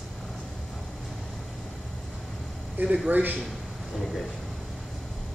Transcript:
Integration. Integration.